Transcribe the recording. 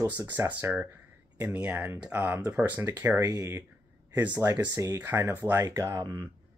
Successor in the end, the person to carry his legacy, kind of like